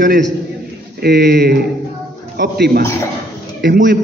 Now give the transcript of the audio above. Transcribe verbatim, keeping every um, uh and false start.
Eh, óptimas. Es muy